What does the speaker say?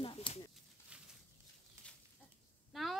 Naon?